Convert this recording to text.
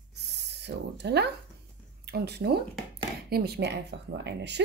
So, da. Und nun nehme ich mir einfach nur eine Schüssel.